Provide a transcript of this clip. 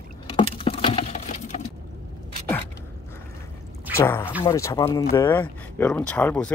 자, 한 마리 잡았는데 여러분 잘 보세요.